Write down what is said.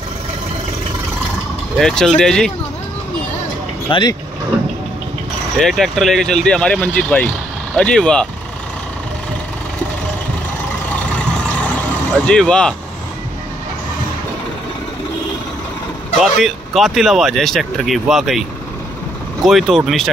ये चल दिया जी। हाँ जी, एक ट्रैक्टर लेके चल दिया हमारे मंजीत भाई। अजी वाह, अजी वाह, कातिल आवाज है इस ट्रैक्टर की, वाकई कोई तोड़ नहीं।